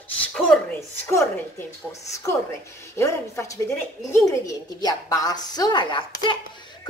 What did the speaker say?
Scorre, scorre il tempo, scorre. E ora vi faccio vedere gli ingredienti. Vi abbasso, ragazze.